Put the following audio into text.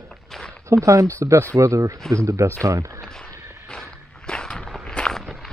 Sometimes the best weather isn't the best time.